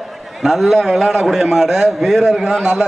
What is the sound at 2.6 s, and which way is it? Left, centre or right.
Speech, centre.